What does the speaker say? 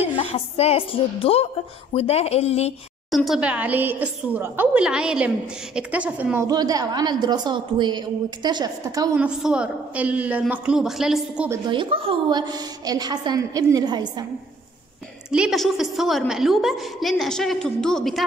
حساس للضوء، وده اللي تنطبع عليه الصورة. أول عالم اكتشف الموضوع ده أو عمل دراسات واكتشف تكون الصور المقلوبة خلال الثقوب الضيقة هو الحسن ابن الهيثم. ليه بشوف الصور مقلوبة؟ لأن أشعة الضوء بتاعة.